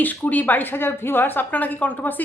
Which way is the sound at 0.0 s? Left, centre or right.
Left.